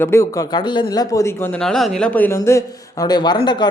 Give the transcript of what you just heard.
அப்படியே கடல்லேருந்து நிலப்பகுதிக்கு வந்தனால அது நிலப்பகுதியில் வந்து அதனுடைய வறண்ட.